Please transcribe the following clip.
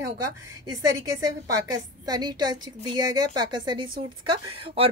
होगा। इस तरीके से पाकिस्तानी टच दिया गया पाकिस्तानी सूट्स का, और।